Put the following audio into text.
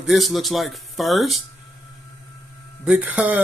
This looks like first, because